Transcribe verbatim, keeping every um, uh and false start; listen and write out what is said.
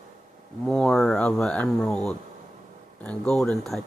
More of an emerald and golden type.